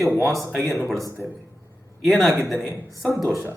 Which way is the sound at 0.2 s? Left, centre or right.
Centre.